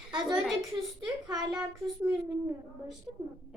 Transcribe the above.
Az önce küstük. Hala küs müyüz bilmiyorum. Barıştık mı?